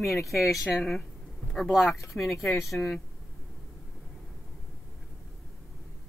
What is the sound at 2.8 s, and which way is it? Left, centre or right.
Speech, left.